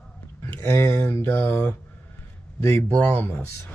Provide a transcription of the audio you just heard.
And the Brahmas.